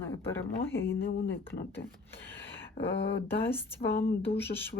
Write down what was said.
Перемоги і не уникнути. Дасть вам дуже швидко.